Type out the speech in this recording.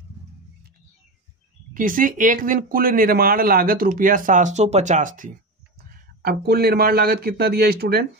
किसी एक दिन कुल निर्माण लागत रुपया 750 थी। अब कुल निर्माण लागत कितना दिया स्टूडेंट?